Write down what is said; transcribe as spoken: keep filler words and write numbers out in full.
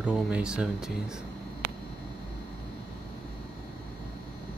May seventeenth.